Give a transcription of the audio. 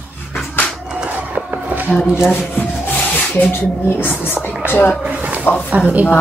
That came to me is this picture of Eva.